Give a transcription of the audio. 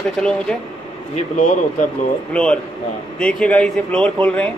चलो मुझे। ये ब्लोअर होता है, ब्लोअर। ब्लोअर। हाँ। देखिए गाइस, ये ब्लोअर खोल रहे हैं।